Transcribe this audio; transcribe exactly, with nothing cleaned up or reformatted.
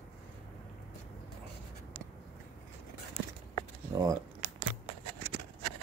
Right.